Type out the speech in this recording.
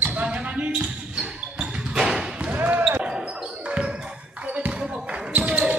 Nie ma nic.